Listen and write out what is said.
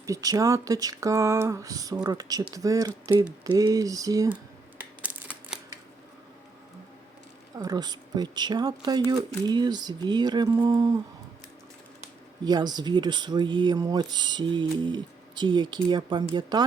Печаточка, 44-й Дейзі. Розпечатаю і звіримо. Я звірю свої емоції, ті, які я пам'ятаю.